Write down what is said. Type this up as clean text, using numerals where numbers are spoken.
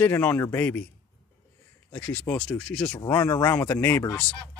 Sitting on your baby like she's supposed to. She's just running around with the neighbors.